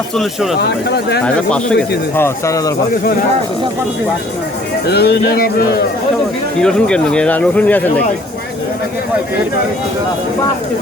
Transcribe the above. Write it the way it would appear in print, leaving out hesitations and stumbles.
4500 গেছে ভাই। 4500 গেছে। হ্যাঁ, 4500। এটা যদি নেন আপনি। কি রসুন কেন নিয়ে রসুন নিয়ে আসেন নাকি?